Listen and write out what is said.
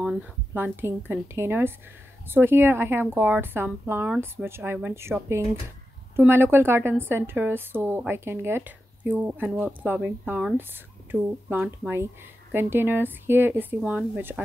On planting containers. So here I have got some plants which I went shopping to my local garden center so I can get few annual flowering plants to plant my containers. Here is the one which I